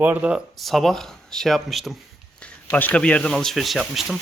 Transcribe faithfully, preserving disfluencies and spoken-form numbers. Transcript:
Bu arada sabah şey yapmıştım. Başka bir yerden alışveriş yapmıştım.